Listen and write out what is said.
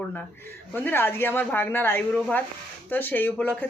না। বন্ধুরা, আজকে আমার ভাগনার আইবুড়ো ভাত, তো সেই উপলক্ষে।